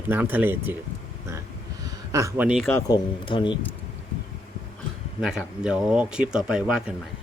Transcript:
น้ำทะเลจืดนะ อ่ะวันนี้ก็คงเท่านี้ นะครับ เดี๋ยวคลิปต่อไปว่ากันใหม่